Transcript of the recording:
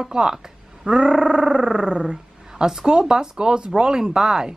O'clock. A school bus goes rolling by.